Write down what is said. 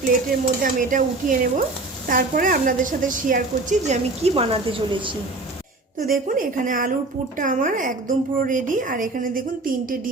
প্লেটের মধ্যে আমি এটা উঠিয়ে নেব। তারপরে আপনাদের সাথে শেয়ার করছি যে আমি কি বানাতে চলেছি। তো দেখুন, এখানে আলুর পুরটা আমার একদম পুরো রেডি। আর এখানে দেখুন 3টে ডিম।